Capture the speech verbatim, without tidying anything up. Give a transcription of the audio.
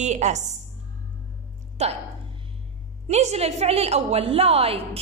S. طيب، نيجي للفعل الأول like.